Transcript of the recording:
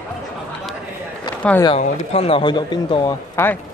哎呀，我啲 partner 去咗邊度啊？係。